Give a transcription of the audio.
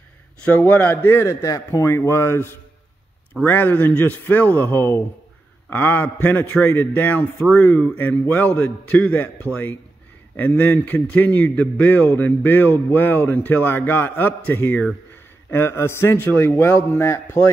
So what I did at that point was, rather than just fill the hole, I penetrated down through and welded to that plate, and then continued to build and build, weld until I got up to here, essentially welding that plate.